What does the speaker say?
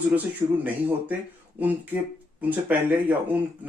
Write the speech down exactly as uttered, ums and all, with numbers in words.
Zero से शुरू नहीं होते, उनके उनसे पहले या उन।